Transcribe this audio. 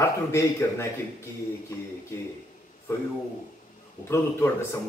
Arthur Baker, né, que foi o produtor dessa música.